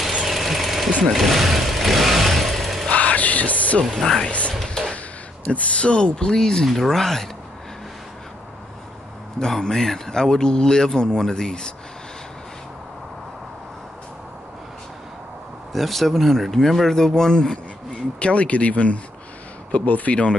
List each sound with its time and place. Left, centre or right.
0.2 s jackhammer: centre
1.1 s vehicle: centre
2.9 s a sound: left
3.8 s speech: centre
4.2 s speech: left
4.6 s a sound: centre
5.5 s speech: left; by 7.2 s centre
9.4 s speech: centre
15.7 s speech: centre
18.2 s speech: left